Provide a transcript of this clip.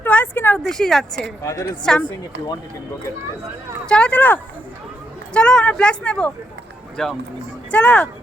Toys কেনার উদ্দেশ্যে যাচ্ছে। Father is blessing. If you want, you can go get blessed. চলো চলো চলো, আমরা ব্লেস নেব। যাও। চলো।